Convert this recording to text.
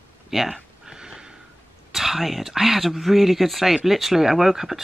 Yeah. Tired. I had a really good sleep. Literally, I woke up at